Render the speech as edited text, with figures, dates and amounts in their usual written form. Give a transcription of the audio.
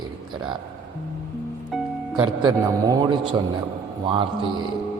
இருக்கிறார். கர்த்தர் நம்மோடு சொன்ன வார்த்தையை.